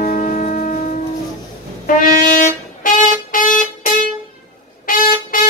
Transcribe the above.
(no speech)